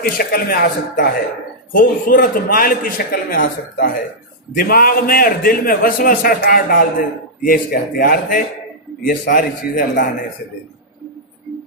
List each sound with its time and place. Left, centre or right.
0.0 s a man's voice: left